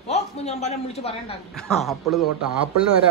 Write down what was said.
ഓ, ഞാൻ പലം വിളിച്ച് പറയണ്ട. ആപ്പിള് തോട്ടം, ആപ്പിളിന് വരെ.